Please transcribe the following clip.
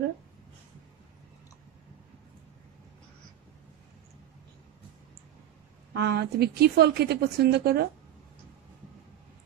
তুমি কি ফল খেতে পছন্দ করো?